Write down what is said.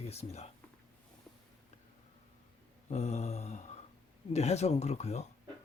되겠습니다. 이제 해석은 그렇고요.